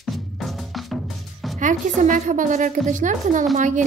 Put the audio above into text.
Herkese merhabalar arkadaşlar, kanalıma yeni